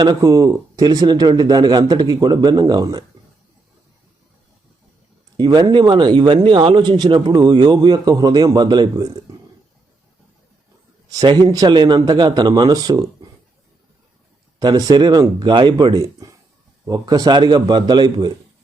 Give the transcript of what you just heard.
తనకు తెలిసినటువంటి దానికి అంతటికీ కూడా భిన్నంగా ఉన్నాయి. ఇవన్నీ ఆలోచించినప్పుడు యోబు యొక్క హృదయం బద్దలైపోయింది. సహించలేనంతగా తన మనస్సు, తన శరీరం గాయపడి ఒక్కసారిగా బద్దలైపోయింది.